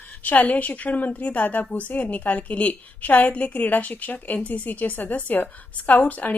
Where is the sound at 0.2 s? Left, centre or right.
Left.